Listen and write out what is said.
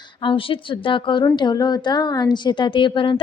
औषधसुद्धा करून ठेवलं होतं आणि शेतात येईपर्यंत.